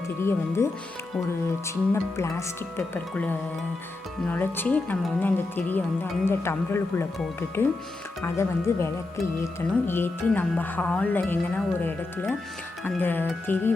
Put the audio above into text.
திரியை வந்து ஒரு சின்ன பிளாஸ்டிக் பேப்பருக்குள்ளே நுழைச்சி நம்ம வந்து அந்த திரியை வந்து அந்த டம்ளருக்குள்ளே போட்டுட்டு அதை வந்து விளக்கு ஏற்றணும். ஏற்றி நம்ம ஹாலில் எங்கேனா ஒரு இடத்துல அந்த திரி.